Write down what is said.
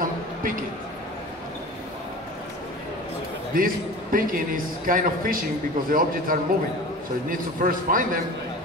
And pick it. This picking is kind of fishing because the objects are moving. So it needs to first find them.